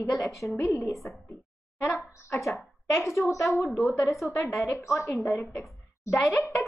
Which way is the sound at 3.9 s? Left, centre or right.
Left.